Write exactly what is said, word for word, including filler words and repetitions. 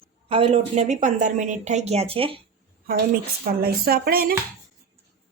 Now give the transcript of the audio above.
હવે લોટને બી પંદર મિનિટ થઈ ગયા છે. હવે મિક્સ કરી લઈશું આપણે એને.